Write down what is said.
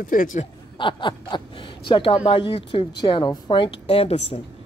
Attention. Check out my YouTube channel, Frank Anderson.